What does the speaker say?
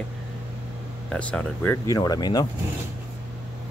That sounded weird. You know what I mean, though.